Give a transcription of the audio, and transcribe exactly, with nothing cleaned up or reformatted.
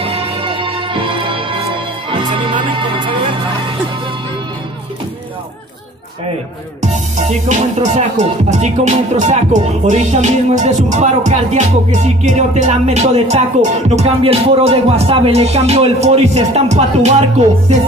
Hey. Así como entro saco, así como entro saco. Ahorita mismo es de un paro cardíaco, que si quiero te la meto de taco. No cambio el foro de Guasave, le cambio el foro y se estampa tu barco. Se